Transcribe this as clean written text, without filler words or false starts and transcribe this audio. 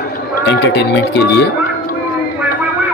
Entertainment के लिए।